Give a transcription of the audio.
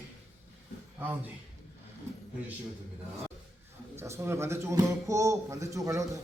Pounding 해주시면 됩니다. 자, 손을 반대쪽으로 놓고 반대쪽 가려고.